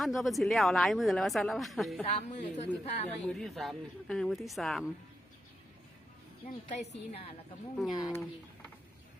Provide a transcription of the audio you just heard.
ว่าเพิ่นสิแล้วหลายมื้อแล้วว่าซั่นแล้วว่า สามมื้อส่วนสิพา เนี่ย มื้อที่สามนี่ เออมื้อที่สาม ยังใส่สีหน้าแล้วก็มุ่งหญ้าอีก